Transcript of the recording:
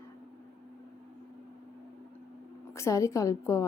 ఒకసారి కలుపుకోవాలి.